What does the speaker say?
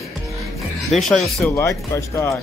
Deixa aí o seu like para estar